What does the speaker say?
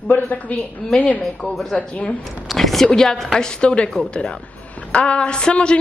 Bude to takový mini makeover zatím. Chci udělat až s tou dekou teda. A samozřejmě.